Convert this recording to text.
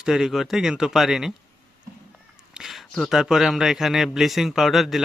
তৈরি করতে, কিন্তু পারিনি। তো তারপরে আমরা এখানে ব্লিচিং পাউডার দিলাম।